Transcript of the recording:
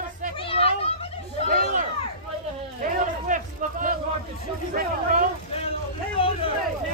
Second row. Taylor. Taylor Swift, look up. Second row. Taylor.